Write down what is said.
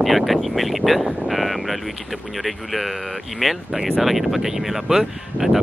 Dia akan email kita melalui kita punya regular email. Tak kisahlah kita pakai email apa.